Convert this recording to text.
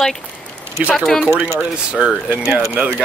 Like, he's like a recording artist, and yeah, another guy.